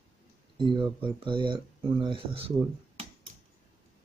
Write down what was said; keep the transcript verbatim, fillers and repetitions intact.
Y va a parpadear una vez azul.